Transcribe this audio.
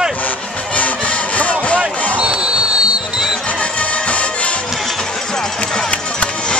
Come on, Blake.